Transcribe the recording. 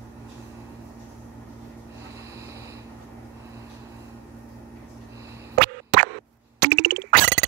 (no speech)